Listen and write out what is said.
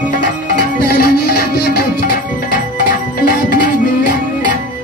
(no speech)